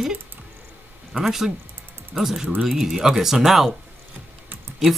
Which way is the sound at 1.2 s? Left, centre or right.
Centre.